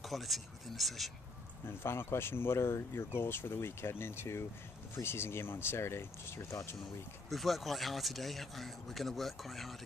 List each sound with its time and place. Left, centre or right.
0.0 s speech: centre
1.7 s speech: left
7.2 s speech: centre